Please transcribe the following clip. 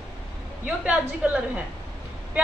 यो प्याजी कलर है।